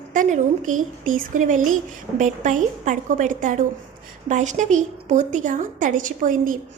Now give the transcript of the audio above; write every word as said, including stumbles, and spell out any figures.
తన రూమ్కి తీసుకుని వెళ్ళి బెడ్పై పడుకోబెడతాడు. వైష్ణవి పూర్తిగా తడిచిపోయింది.